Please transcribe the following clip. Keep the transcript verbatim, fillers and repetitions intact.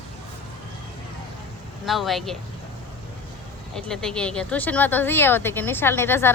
નવ વાગે. એટલે તે કહે કે ટ્યુશનમાં તો જઈ આવો, તે કે નિશાળની રજા.